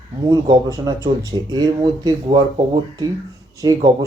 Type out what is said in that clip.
মূল গবেষণা চলছে। এর মধ্যে গুহার কবরটি সেই।